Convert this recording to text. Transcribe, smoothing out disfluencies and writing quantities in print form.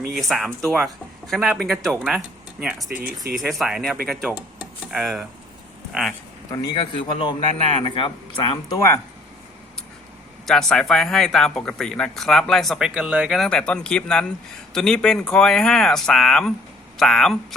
มี 3 ตัว ข้างหน้าเป็นกระจกนะ เนี่ยสีสีใสๆเนี่ยเป็นกระจก เออ อ่ะตัวนี้ก็คือพัดลมด้านหน้านะครับ 3 ตัว จัดสายไฟให้ตามปกตินะครับ ไล่สเปคกันเลยก็ตั้งแต่ต้นคลิปนั้น ตัวนี้เป็น Core i5 3 3